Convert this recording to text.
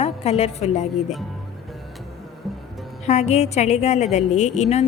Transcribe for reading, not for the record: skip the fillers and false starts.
Colourful ಆಗಿದೆ. ಹಾಗೆ ಚಳಿಗಾಲದಲ್ಲಿ ಇನ್ನೊಂದು.